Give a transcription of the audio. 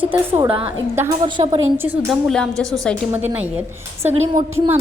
तर सोडा, एक 10 वर्षापर्यंतची सुद्धा मुलं आमच्या सोसायटीमध्ये नाही आहेत. सगळी मोठी माणसं.